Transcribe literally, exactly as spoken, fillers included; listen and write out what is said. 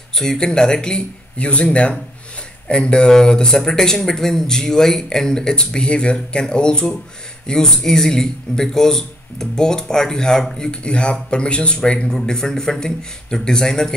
So you can directly using them, and uh, the separation between G U I and its behavior can also use easily, because the both part you have you, you have permissions to write into different different thing. Your designer can.